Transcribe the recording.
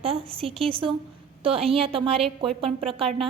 શીખીશું. તો અહીંયા તમારે કોઈપણ પ્રકારના